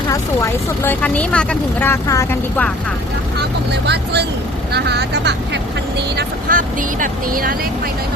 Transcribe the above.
นะคะสวยสุดเลยคันนี้มากันถึงราคากันดีกว่าค่ะ ราคาบอกเลยว่าจึ้งนะคะกระบะแคปคันนี้นะสภาพดีแบบนี้นะเลขไมล์น้